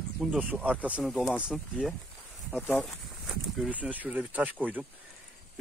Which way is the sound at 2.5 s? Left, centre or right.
Left.